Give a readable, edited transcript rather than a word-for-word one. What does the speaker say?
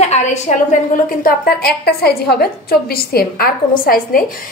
আর এই শ্যালো প্যান্টগুলো কিন্তু আপনার একটা সাইজই হবে 24 cm, আর কোনো সাইজ নেই।